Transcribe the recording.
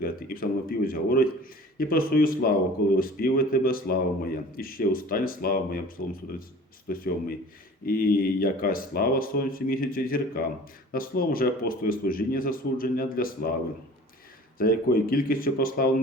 І псалмопівець говорить і про свою славу, коли оспівує тебе, слава моя, і ще устань, слава моя, Псалом 107, і якась слава сонцю, місяцю, зіркам. За словом же апостоли служіння засудження для слави, за якою кількістю прославлений.